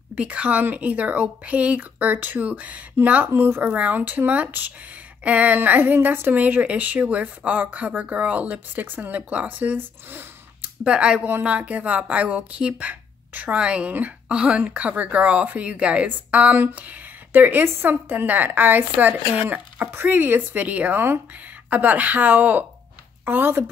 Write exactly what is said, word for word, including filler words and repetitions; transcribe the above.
become either opaque or to not move around too much. And I think that's the major issue with all CoverGirl lipsticks and lip glosses. But I will not give up. I will keep trying on CoverGirl for you guys. Um, there is something that I said in a previous video about how all the